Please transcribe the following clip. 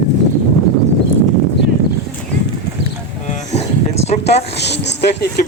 Інструктаж з техніки.